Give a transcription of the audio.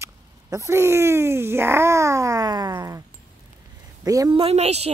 Lovely, ja. Ben je een mooi meisje?